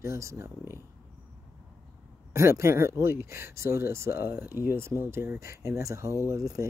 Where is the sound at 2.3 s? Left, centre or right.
Right.